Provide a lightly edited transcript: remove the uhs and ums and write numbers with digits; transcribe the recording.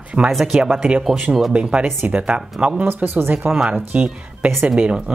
Mas aqui a bateria continua bem parecida, tá? Algumas pessoas reclamaram que perceberam